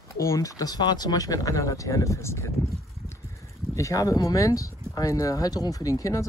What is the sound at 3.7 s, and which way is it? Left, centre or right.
Speech, centre.